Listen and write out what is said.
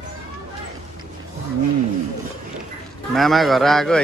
मामा घर आएको।